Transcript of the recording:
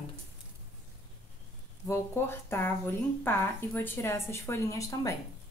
Vou cortar, vou limpar e vou tirar essas folhinhas também.